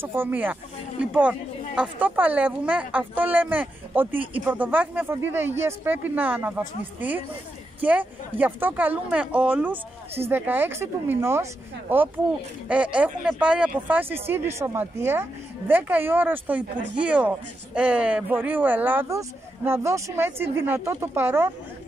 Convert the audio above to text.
Νοσοκομεία. Λοιπόν, αυτό παλεύουμε, αυτό λέμε ότι η πρωτοβάθμια φροντίδα υγείας πρέπει να αναβαθμιστεί και γι' αυτό καλούμε όλους στις 16 του μηνός, όπου έχουν πάρει αποφάσεις ήδη σωματεία, 10 η ώρα στο Υπουργείο Βορείου Ελλάδος, να δώσουμε έτσι δυνατό το παρόν.